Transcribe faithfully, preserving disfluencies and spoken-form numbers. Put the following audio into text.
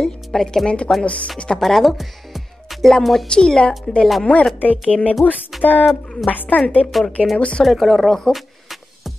Prácticamente cuando está parado. La mochila de la muerte, que me gusta bastante porque me gusta solo el color rojo.